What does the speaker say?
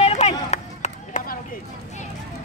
Depan.